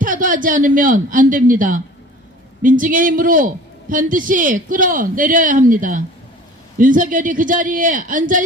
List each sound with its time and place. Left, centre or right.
0.0 s a man's voice: right